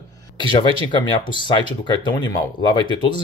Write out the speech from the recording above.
que já vai te encaminhar para o site do Cartão Animal. Lá vai ter todas as